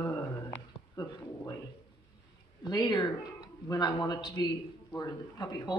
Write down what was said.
Good, good boy. Later, when I want it to be where the puppy holds.